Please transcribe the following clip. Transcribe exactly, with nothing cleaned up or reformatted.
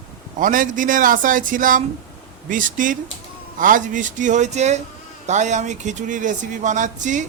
অনেক দিনের আশায় ছিলাম বৃষ্টির, আজ বৃষ্টি হয়েছে, তাই আমি খিচুড়ির রেসিপি বানাচ্ছি।